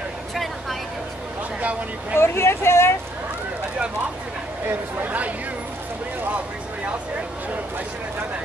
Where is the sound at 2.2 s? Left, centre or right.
Left.